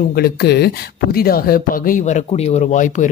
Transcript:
உங்களுக்கு புதிதாக பகை வரக்கூடிய ஒரு வாய்ப்பு.